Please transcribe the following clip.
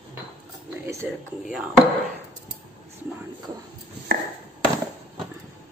मैं इसे रखूँगी यहाँ पर सामान को।